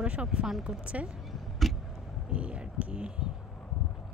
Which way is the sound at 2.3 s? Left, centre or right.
Right.